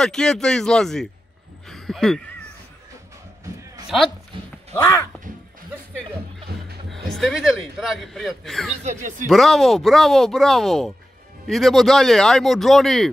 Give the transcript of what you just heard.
Raketa izlazi. Sad? A! Držite ga. Jeste videli, dragi prijatelji? Bravo, bravo, bravo. Idemo dalje, ajmo Johnny.